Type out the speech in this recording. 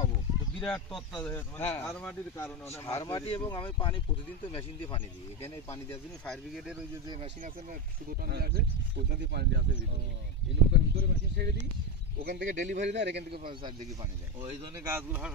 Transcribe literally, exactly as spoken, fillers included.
পাবো। বিরাট তত্ত্ব হয়েছে, মানে হ্যাঁ। সার মাটির কারণে অনেক সার মাটি এবং আমি পানি প্রতিদিন তো মেশিন দিয়ে পানি দিই। এখানে পানি দেওয়ার জন্য ফায়ার ব্রিগেডের ওই যে যে মেশিন আছে না, শুধু টানলে আছে, ওইখান দিয়ে পানি দিয়ে আসে ভিতরে। এই নৌকার ভিতরে মেশিন ছেড়ে দিই, ওখান থেকে ডেলিভারি দেয়, আর এখান থেকে চারদিকে পানি দেয়। ওই জন্য গাছগুলো।